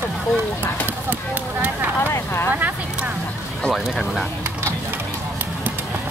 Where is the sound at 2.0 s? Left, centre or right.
Left.